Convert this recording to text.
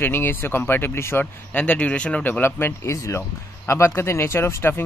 Training is comparatively short and the duration of development is long. अब बात करते हैं nature of staffing.